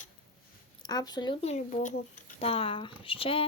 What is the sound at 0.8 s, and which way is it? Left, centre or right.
Speech, centre.